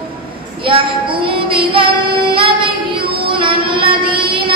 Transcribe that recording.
يحكم بها النبيون الذين.